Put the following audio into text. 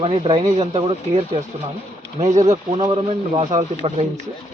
ఇవన్నీ డ్రైనేజ్ అంతా కూడా క్లియర్ చేస్తున్నాము. మేజర్గా కూనవరం అండ్ వాసాల తిప్ప డ్రైన్స్.